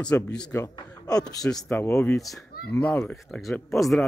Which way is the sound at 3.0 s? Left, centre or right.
Centre.